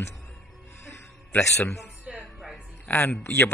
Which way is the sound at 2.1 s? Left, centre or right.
Centre.